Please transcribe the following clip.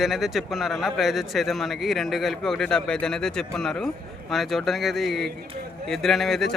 అనేది చెప్పున్నారన్న. ప్రైజ్ వచ్చి అయితే మనకి రెండు కలిపి 1.75 అనేది చెప్పున్నారు. మనకి చూడడానికి అయితే ఈ ఎద్దులు అనేవి అయితే.